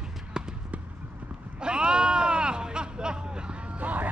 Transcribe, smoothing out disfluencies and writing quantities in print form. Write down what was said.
Ah!